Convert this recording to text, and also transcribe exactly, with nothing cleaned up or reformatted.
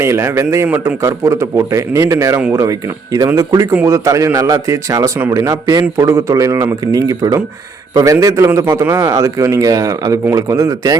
வெந்தயம் மற்றும் கற்பூரத்தை போட்டு நீண்ட நேரம் ஊற வைக்கணும். இதை வந்து குளிக்கும் போது தலையில் நல்லா தேய்ச்சி அலசணும் அப்படின்னா பேன் பொடுகு தொல்லையெல்லாம் நமக்கு நீங்கி போயிடும். இப்போ வெந்தயத்தில் வந்து பார்த்தோம்னா அதுக்கு நீங்கள் அதுக்கு உங்களுக்கு வந்து இந்த தேங்காய்.